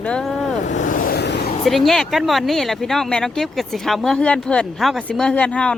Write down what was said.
เด้อ สิได้แยกกันบ่อนนี่แหละพี่น้องแม่น้องกิ๊บก็สิเข้าเมื่อเฮือนเพิ่นเฮาก็สิเมื่อเฮือนเฮา